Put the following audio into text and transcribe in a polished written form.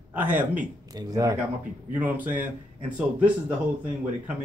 I have me. Exactly. I got my people. You know what I'm saying? And so this is the whole thing where they come